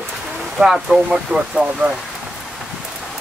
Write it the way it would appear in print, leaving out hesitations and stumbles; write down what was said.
กล้าตรงมาตรวจสอบเลย